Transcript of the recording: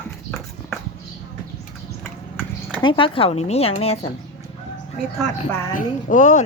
ในพาข้าวนี่มีหยังแน่สัน มีทอดปลานี่ โอ้